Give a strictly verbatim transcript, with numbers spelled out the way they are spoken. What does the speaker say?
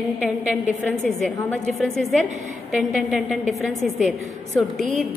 ten ten difference is there. How much difference is there? ten ten ten ten difference is there. So D.